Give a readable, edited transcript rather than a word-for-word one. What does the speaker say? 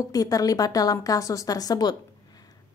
Terbukti terlibat dalam kasus tersebut.